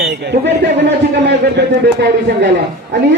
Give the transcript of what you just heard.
फुकटच्या गुणाची कमाई करते ते ढोपावडी संघाला आणि.